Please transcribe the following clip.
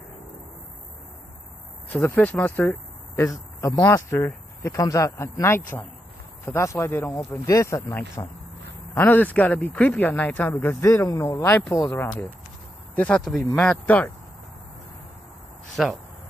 So the fish monster is a monster that comes out at nighttime. So that's why they don't open this at nighttime. I know this got to be creepy at nighttime because they don't know light poles around here. This has to be mad dark. So.